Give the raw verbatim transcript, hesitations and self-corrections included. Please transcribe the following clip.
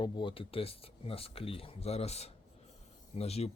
Пробувати тест на склі. Зараз ножів.